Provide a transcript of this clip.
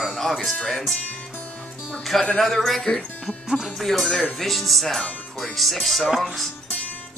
In August, friends, we're cutting another record. We'll be over there at Vision Sound recording 6 songs.